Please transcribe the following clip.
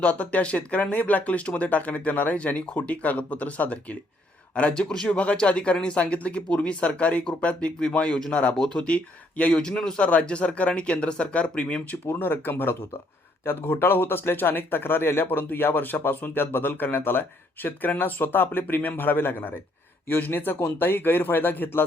आता त्या शेतकऱ्यांनाही ब्लॅकलिस्टमध्ये टाकण्यात येणार आहे, ज्यांनी खोटी कागदपत्र सादर केली. राज्य कृषी विभागाच्या अधिकाऱ्यांनी सांगितलं की पूर्वी सरकार 1 रुपयात पीक विमा योजना राबवत होती. या योजनेनुसार राज्य सरकार आणि केंद्र सरकार प्रीमियमची पूर्ण रक्कम भरत होतं. त्यात घोटाळा होत असल्याच्या अनेक तक्रारी आल्या, परंतु या वर्षापासून त्यात बदल करण्यात आलाय. शेतकऱ्यांना स्वतः आपले प्रीमियम भरावे लागणार आहेत. योजनेचा कोणताही गैरफायदा घेतला.